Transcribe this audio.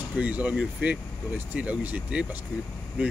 Qu'ils auraient mieux fait de rester là où ils étaient, parce que le